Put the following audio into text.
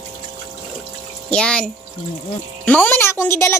Yan. Mao man na akong gidala.